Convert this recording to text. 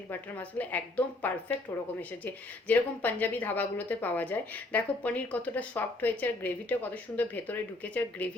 Butter মশলা একদম perfect ওরকম এসেছে, যেরকম পাঞ্জাবি ধাবাগুলোতে পাওয়া যায়। দেখো পনির কতটা সফট হয়েছে আর গ্রেভিটা কত সুন্দর ভেতরে ঢুকেছে, আর গ্রেভি।